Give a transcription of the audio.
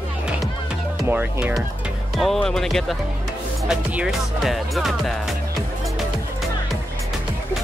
More here. Oh, I want to get a deer's head. Look at that.